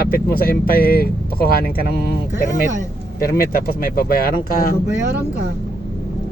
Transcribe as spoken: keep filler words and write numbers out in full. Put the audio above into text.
Lapit mo sa M P I, pakuhanin ka ng permit. Kaya nga eh, Permit, tapos may babayaran ka. May babayaran ka.